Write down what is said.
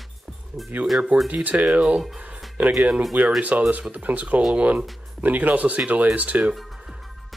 View airport detail. And again, we already saw this with the Pensacola one. And then you can also see delays too.